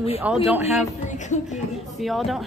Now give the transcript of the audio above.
We all don't have free cookies. We all don't.